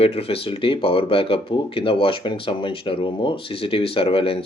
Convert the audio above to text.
Facility, power backup, కింద వాచ్మెన్కి సంబంధించిన room, CCTV surveillance.